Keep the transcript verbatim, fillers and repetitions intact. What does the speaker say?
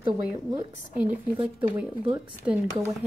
The way it looks, and if you like the way it looks, then go ahead.